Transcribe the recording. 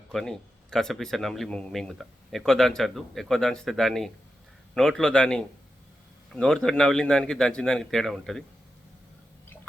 కొని కసపిస నమిలి మింగుతా. ఎక్కువ దంచద్దు. ఎక్కువ దంచితే దాన్ని నోట్లో దాన్ని నోరుతో నమిలిన దానికి దంచిన దానికి తేడా ఉంటుంది.